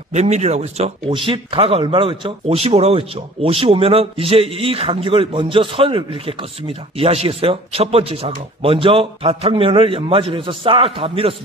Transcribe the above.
몇 밀리라고 했죠? 50, 가가 얼마라고 했죠? 55라고 했죠. 55면은 이제 이 간격을 먼저 선을 이렇게 껐습니다. 이해하시겠어요? 첫 번째 작업. 먼저 바탕면을 연마지로 해서 싹 다 밀었습니다.